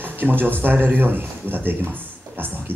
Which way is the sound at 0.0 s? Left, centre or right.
Right.